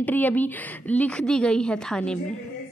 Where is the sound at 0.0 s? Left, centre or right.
Centre.